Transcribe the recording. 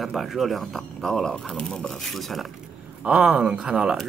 把热量挡到了，我看能不能把它撕下来。啊，能看到了。